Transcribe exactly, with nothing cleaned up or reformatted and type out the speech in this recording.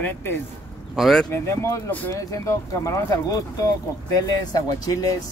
A ver. Vendemos lo que viene siendo camarones al gusto, cócteles, aguachiles.